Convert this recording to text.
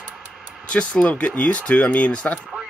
Just a little getting used to. I mean, it's not.